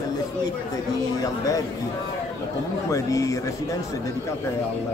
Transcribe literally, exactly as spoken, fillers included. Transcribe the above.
Nelle suite di alberghi o comunque di residenze dedicate al